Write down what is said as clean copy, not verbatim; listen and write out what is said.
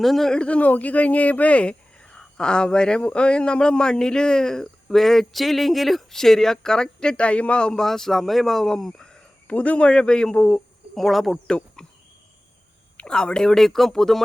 ഒന്ന് എടുത്ത് നോക്കിക്കഴിഞ്ഞപ്പോഴേ അവരെ നമ്മൾ മണ്ണിൽ വെച്ചില്ലെങ്കിലും ശരിയാ, കറക്റ്റ് ടൈമാകുമ്പോൾ ആ സമയമാകുമ്പം പുതുമഴ പെയ്യുമ്പോൾ മുള പൊട്ടും. അവിടെ ഇവിടേക്കും പുതുമഴ.